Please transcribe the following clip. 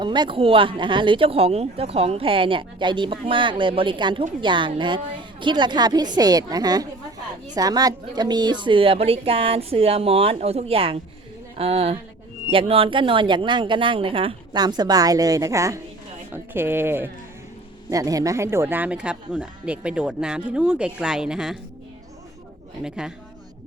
แม่ครัวนะคะหรือเจ้าของแพเนี่ยใจดีมากๆเลยบริการทุกอย่างนะคะคิดราคาพิเศษนะคะ สามารถจะมีเสื่อบริการเสื่อหมอนโอ้ทุกอย่าง อยากนอนก็นอนอยากนั่งก็นั่งนะคะ ตามสบายเลยนะคะ โอเค เนี่ยเห็นไหมให้โดดน้ำไหมครับนู่นน่ะเด็กไปโดดน้ำที่นู่นไกลๆนะคะ เห็นไหมคะ